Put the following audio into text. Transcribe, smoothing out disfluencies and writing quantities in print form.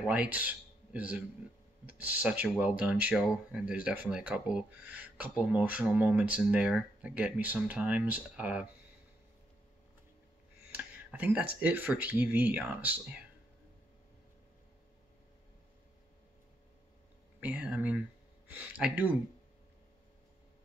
Lights is such a well done show, and there's definitely a couple emotional moments in there that get me sometimes. I think that's it for TV, honestly. Yeah, I mean, I do.